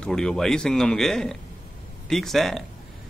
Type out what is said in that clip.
थोड़ी हो भाई सिंघम के, ठीक से।